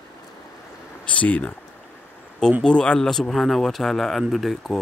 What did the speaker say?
Siina. On ɓuru Allah subhanahu wa ta'ala anndude ko.